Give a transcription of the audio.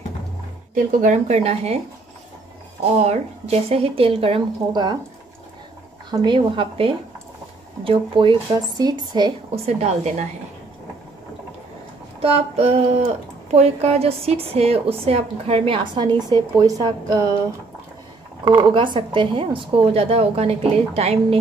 तेल को गरम करना है और जैसे ही तेल गरम होगा हमें वहाँ पे जो पोई का सीड्स है उसे डाल देना है। तो आप पोई का जो सीड्स है उससे आप घर में आसानी से पोई साग को उगा सकते हैं। उसको ज़्यादा उगाने के लिए टाइम नहीं।